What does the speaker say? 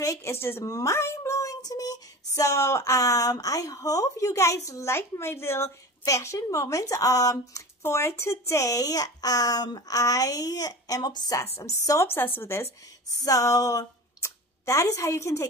Is just mind-blowing to me. So I hope you guys liked my little fashion moment for today. I am obsessed. I'm so obsessed with this. So that is how you can take